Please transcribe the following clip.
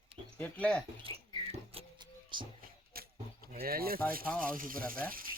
એટલે તારી ખાવા આવશે પર હતા.